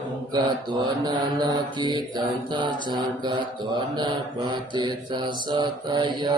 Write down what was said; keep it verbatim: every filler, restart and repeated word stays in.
กตวนาลากิตังทัสังกตวนาปฏิทัสสตย